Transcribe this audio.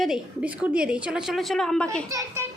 দিই, বিস্কুট দিয়ে দিই। চলো চলো চলো আম্বাকে।